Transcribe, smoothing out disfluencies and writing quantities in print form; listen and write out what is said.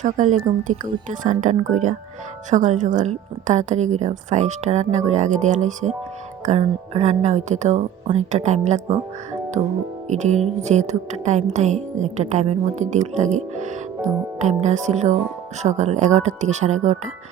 সকালে ঘুম থেকে উঠে স্নান টান কইরা সকাল সকাল তাড়াতাড়ি কইরা পায়েসটা রান্না করে আগে দেয়া লাইছে, কারণ রান্না হইতে তো অনেকটা টাইম লাগবো। তো এটির যেহেতু একটা টাইম থাকে, একটা টাইমের মধ্যে দিউল লাগে। তো টাইমটা ছিল সকাল 11টার থেকে 11:30।